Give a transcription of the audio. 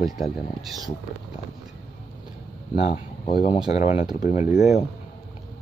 Tarde anoche, súper tarde. Nada, hoy vamos a grabar nuestro primer video.